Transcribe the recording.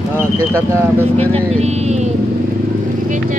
Nah, kecapnya ambil sendiri. Kecap ini. Kecap.